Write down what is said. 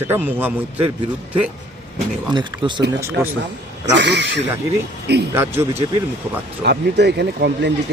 সেটা মহুয়া মৈত্রের বিরুদ্ধে নেওয়া। Next question, next question. Rajarshi Lahiri, রাজ্য বিজেপির মুখপাত্র। আপনি তো এখানে কমপ্লেন দিতে।